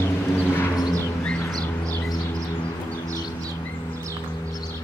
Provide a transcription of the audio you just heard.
(no speech)